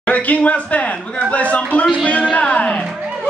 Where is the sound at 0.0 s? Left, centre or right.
Left.